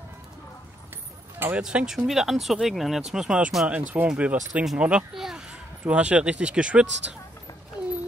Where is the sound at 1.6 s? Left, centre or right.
Centre.